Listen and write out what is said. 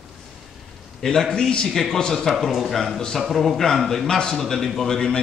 E la crisi che cosa sta provocando? Sta provocando il massimo dell'impoverimento.